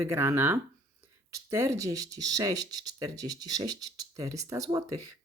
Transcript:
Wygrana 46, 46, 400 zł.